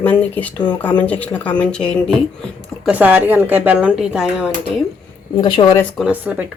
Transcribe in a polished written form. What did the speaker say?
మందికి ఇష్టం కామెంట్ సెక్షన్లో కామెంట్ చేయండి. ఒక్కసారి కనుక బెల్లం టీ తాగామంటే ఇంకా షుగర్ వేసుకొని అస్సలు.